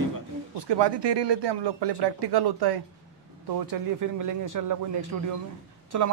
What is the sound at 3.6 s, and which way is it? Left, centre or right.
A man's voice, right.